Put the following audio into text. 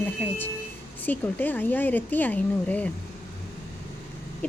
H equal to 5500.